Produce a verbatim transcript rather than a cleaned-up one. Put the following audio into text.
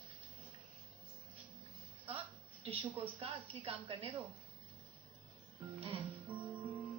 हाँ, टिश्यू को उसका असली काम करने दो।